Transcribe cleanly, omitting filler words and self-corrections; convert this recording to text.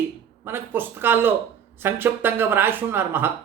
మనకు పుస్తకాల్లో సంక్షిప్తంగా వ్రాసి ఉన్నారు మహాత్ములు.